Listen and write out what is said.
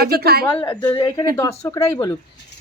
আচ্ছা তুই বল, এখানে দর্শকরাই বলুক।